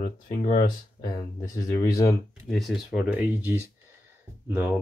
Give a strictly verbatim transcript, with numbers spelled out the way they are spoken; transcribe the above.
Fingers, and this is the reason this is for the A E Gs, no.